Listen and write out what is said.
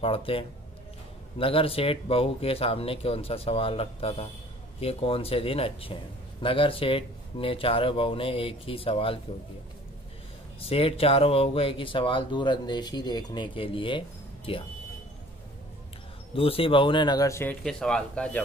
पढ़ते हैं। नगर सेठ बहू के सामने कौन सा सवाल रखता था कि कौन से दिन अच्छे हैं? नगर सेठ ने चारों बहू ने एक ही सवाल क्यों किया? सेठ चारों बहू को एक ही सवाल दूर अंदेशी देखने के लिए किया। दूसरी बहू ने नगर सेठ के सवाल का जवाब।